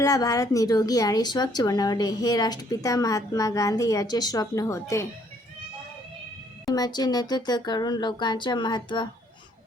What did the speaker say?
आपला भारत निरोगी आणि स्वच्छ बनवणे हे राष्ट्रपिता महात्मा गांधी यांचे स्वप्न होते. मोहिमेचे नेतृत्व करून लोकांच्या महत्त्व.